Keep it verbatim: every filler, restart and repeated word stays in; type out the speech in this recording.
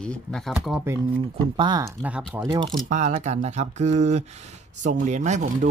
นะครับก็เป็นคุณป้านะครับขอเรียกว่าคุณป้าแล้วกันนะครับคือ ส่งเหรียญมาให้ผมดู